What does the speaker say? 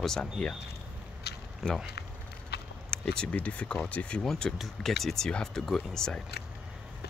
Here. No, it will be difficult. If you want to get it, you have to go inside.